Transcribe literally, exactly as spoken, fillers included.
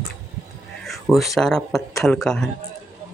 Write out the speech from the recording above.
वो सारा पत्थल का है।